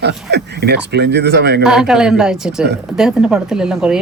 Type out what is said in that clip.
ഇനി എക്സ്പ്ലെയിൻ ചെയ്ത സമയങ്ങൾ കളയണ്ട വെച്ചിട്ട് അദ്ദേഹത്തിന്റെ പടത്തിലെല്ലാം കുറേ.